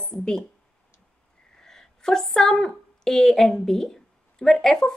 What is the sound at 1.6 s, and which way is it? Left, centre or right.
A woman's voice, centre.